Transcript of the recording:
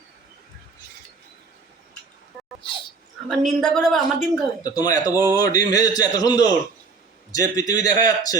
আমার নিন্দা করে আবার আমার ডিম খাবে? তো তোমার এত বড় বড় ডিম ভেজেছে, এত সুন্দর যে পৃথিবী দেখা যাচ্ছে।